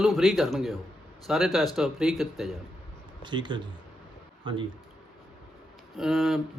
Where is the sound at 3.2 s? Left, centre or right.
Centre.